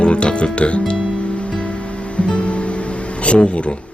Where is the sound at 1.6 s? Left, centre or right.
Left.